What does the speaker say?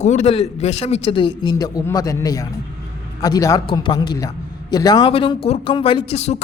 കൂടുതൽ വിഷമിച്ചത് നിന്റെ ഉമ്മ തന്നെയാണ്. അതിലാർക്കും പങ്കില്ല. എല്ലാവരും കൂർക്കം വലിച്ച്.